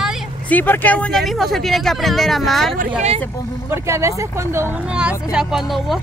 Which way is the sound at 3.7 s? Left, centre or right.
Centre.